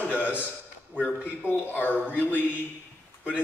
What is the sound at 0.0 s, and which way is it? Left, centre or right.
Speech, left.